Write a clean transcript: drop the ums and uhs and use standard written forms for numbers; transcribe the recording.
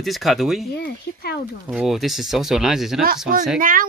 This card, do we? Yeah, Hippowdon. Oh, this is also nice, isn't it? Just one sec. Now